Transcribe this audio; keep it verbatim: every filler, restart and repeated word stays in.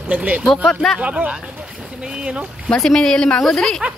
Bukot na. Wabo. Si may ano? Basi may limango diri.